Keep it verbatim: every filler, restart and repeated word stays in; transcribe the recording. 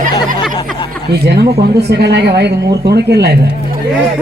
ಈ ಜನ್ಮಕ್ಕೆ ಒಂದು ಸಿಗಲಾಗ್ಯಾವ, ಇದು ಮೂರು ತುಣುಕಿಲ್ಲ ಇದು.